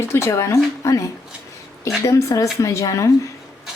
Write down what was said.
જવાનું અને એકદમ સરસ મજાનું.